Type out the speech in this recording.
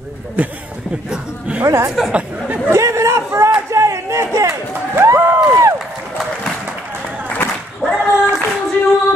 Or not. Give it up for RJ and Nikki! Woo! Whatever I told you.